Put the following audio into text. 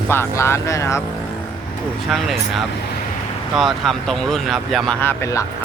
ฝากร้านด้วยนะครับ อู่ช่างหนึ่งนะครับ ก็ทำตรงรุ่นนะครับยามาฮ่าเป็นหลักครับ